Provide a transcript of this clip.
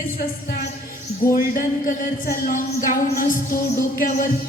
असतात, गोल्डन कलरचा लॉंग गाऊन असतो, डोक्यावर.